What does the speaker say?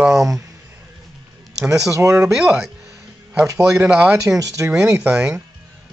And this is what it'll be like. I have to plug it into iTunes to do anything.